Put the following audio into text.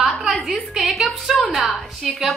Fata a zis că e căpșuna și că